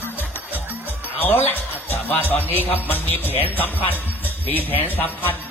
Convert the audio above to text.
เอาละแต่ว่าตอนนี้ครับมันมีแผนสำคัญ มีแผนสำคัญ